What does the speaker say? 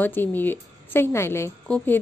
ကြည့်မိ၍ စိတ်၌လည်း ကိုဖေ